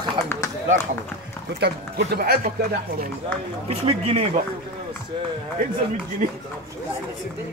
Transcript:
حبيبي، الله يرحمه. كنت بحبك كده يا أحمد والله. مفيش 100 جنيه بقى، انزل 100 جنيه.